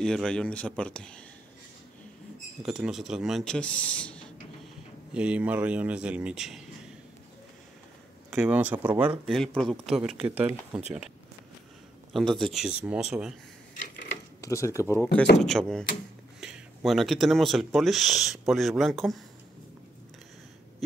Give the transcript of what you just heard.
Y rayones aparte. Acá tenemos otras manchas. Y hay más rayones del Michi. Ok, vamos a probar el producto a ver qué tal funciona. Andas de chismoso, ¿eh? Tú eres el que provoca esto, chavo. Bueno, aquí tenemos el polish blanco.